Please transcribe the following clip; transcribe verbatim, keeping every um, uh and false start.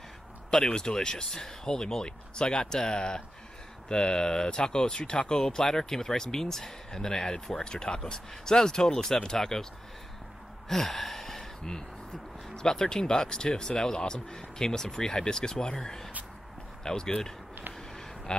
But it was delicious. Holy moly. So I got uh, the taco, street taco platter, came with rice and beans, and then I added four extra tacos. So that was a total of seven tacos. mm. It's about thirteen bucks too, so that was awesome. Came with some free hibiscus water. That was good.